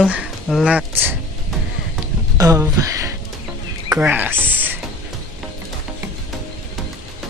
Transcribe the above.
Lot of grass.